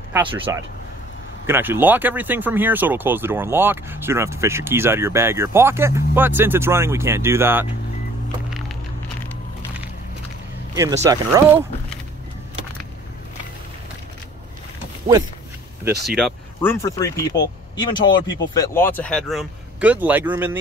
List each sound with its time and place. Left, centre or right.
0.1 s speech: centre
10.7 s speech: centre
16.2 s speech: centre
16.8 s speech: centre